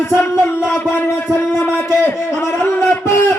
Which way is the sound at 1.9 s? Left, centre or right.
Left.